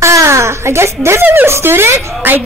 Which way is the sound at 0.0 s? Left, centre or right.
Right.